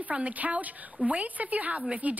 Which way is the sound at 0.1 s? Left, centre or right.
Right.